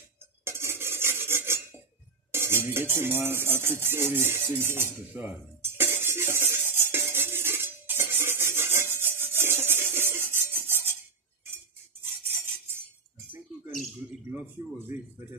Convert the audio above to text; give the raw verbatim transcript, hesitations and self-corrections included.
When we get to mine, I put all these things off the side. I think we can ignore few of these, but.